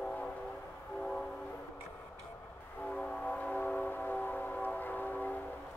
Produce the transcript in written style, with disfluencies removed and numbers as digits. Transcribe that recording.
(no speech)